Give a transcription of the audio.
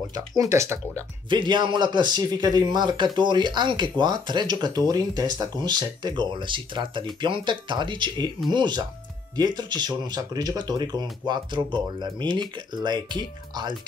Volta un testacoda. Vediamo la classifica dei marcatori, anche qua tre giocatori in testa con 7 gol. Si tratta di Piątek, Tadic e Musa. Dietro ci sono un sacco di giocatori con 4 gol: Milik, Leckie, Alti.